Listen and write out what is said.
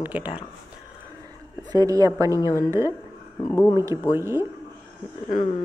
கேட்டாராம். சரி, அப்போ நீங்கள் வந்து பூமிக்கு போய்.